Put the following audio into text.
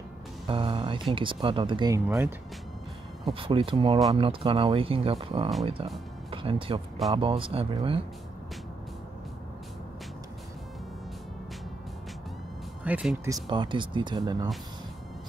I think it's part of the game, right? Hopefully tomorrow I'm not gonna waking up with plenty of bubbles everywhere. I think this part is detailed enough.